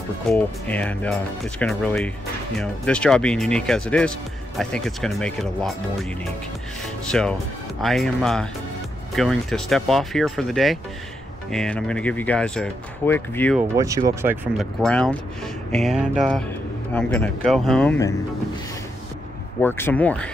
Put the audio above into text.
Cool, and it's going to really, you know, this job being unique as it is, I think it's going to make it a lot more unique. So I am going to step off here for the day, and I'm going to give you guys a quick view of what she looks like from the ground, and I'm going to go home and work some more.